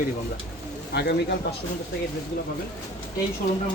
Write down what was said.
দিব আমরা। আগামীকাল 550 টাকা এই ড্রেসগুলো পাবেন। এই শোরুমটার।